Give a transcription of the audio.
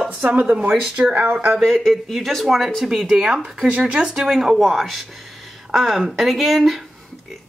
Some of the moisture out of it. You just want it to be damp because you're just doing a wash. And again,